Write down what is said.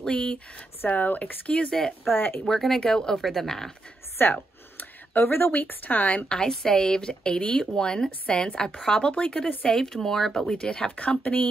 So excuse it, but we're gonna go over the math. So over the week's time, I saved 81 cents. I probably could have saved more, but we did have company.